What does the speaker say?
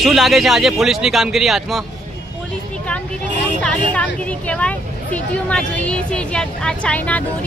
શું લાગે છે આજે પોલીસની કામગીરી હાથમાં? પોલીસની કામગીરી બહુ સારી કામગીરી કહેવાય. સિટીઓમાં જોઈએ છીએ જ્યાં આ ચાઇના દોરી.